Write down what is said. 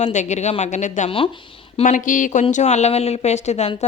దగ్గరగా మగ్గనిద్దాము. మనకి కొంచెం అల్లం వెల్లుల్లి పేస్ట్ ఇదంతా.